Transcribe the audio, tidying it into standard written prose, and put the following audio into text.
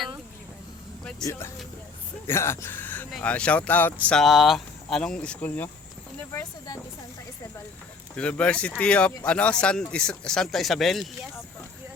But so, yes. Yeah. Shout out sa anong school nyo? Universidad de Santa Isabel po. University of ano Santa Isabel. Yes po.